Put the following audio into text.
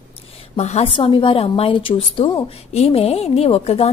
మహాస్వామి వారి అమ్మాయిని చూస్తూ, ఈమె నీ ఒక్కగా.